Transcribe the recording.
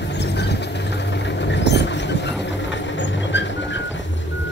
(no speech)